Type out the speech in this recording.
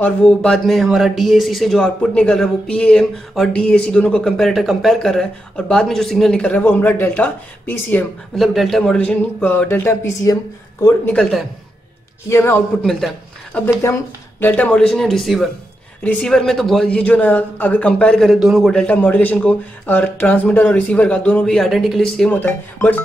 और वो बाद में हमारा DAC से जो आउटपुट निकल रहा है वो PAM और DAC दोनों को कंपैरेटर कंपेयर कर रहा है, और बाद में जो सिग्नल निकल रहा है वो हमारा डेल्टा PCM मतलब delta modulation delta PCM code निकलता है, ये हमें आउटपुट मिलता है। अब देखते हैं हम delta modulation in receiver. Receiver में तो बहुत ये जो ना अगर कंपेयर करें दोनों को, डेल्टा मॉड्यूलेशन को और ट्रांसमीटर और रिसीवर का, दोनों भी आइडेंटिकली सेम होता है, बट।